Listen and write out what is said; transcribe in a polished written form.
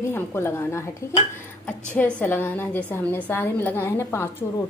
भी हमको लगाना है, ठीक है। अच्छे से लगाना है, जैसे हमने सारे में लगाए हैं ना, पांचों रोटी।